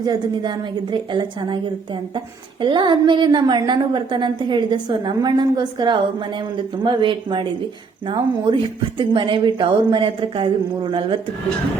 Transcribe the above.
ಅದು ನಿಧಾನವಾಗಿದ್ದರೆ ಎಲ್ಲ ಚೆನ್ನಾಗಿರುತ್ತೆ ಅಂತ. ಎಲ್ಲ ಆದಮೇಲೆ ನಮ್ಮ ಅಣ್ಣನೂ ಬರ್ತಾನಂತ ಹೇಳಿದೆ. ಸೊ ನಮ್ಮ ಅಣ್ಣನಿಗೋಸ್ಕರ ಅವ್ರ ಮನೆ ಮುಂದೆ ತುಂಬ ವೇಟ್ ಮಾಡಿದ್ವಿ ನಾವು. 3:20ಕ್ಕೆ ಮನೆ ಬಿಟ್ಟು ಅವ್ರ ಮನೆ ಹತ್ರ ಕಾಯ್ದ್ವಿ, 3:40ಕ್ಕೆ ಬಿಟ್ಟು.